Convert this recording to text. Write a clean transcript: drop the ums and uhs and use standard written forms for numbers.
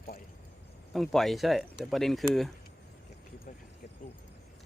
ปล่อย ต้องปล่อยใช่ แต่ประเด็นคือ เก็บคลิปไว้ก่อนเก็บรูป